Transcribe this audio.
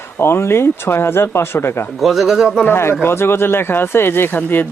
Only 6500 টাকা। গজে গজে আপনার নাম লেখা? হ্যাঁ, গজে গজে লেখা আছে, এই যে এখান দিয়ে।